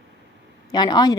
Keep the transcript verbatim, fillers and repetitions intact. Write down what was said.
Yani aynı.